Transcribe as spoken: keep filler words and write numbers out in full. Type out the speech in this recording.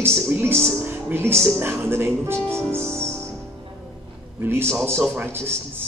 Release it, release it, release it now in the name of Jesus. Release all self-righteousness.